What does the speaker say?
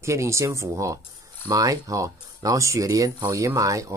天灵仙府哈买哈，然后雪莲也买。